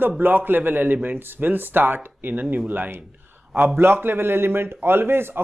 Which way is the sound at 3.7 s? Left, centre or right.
Right.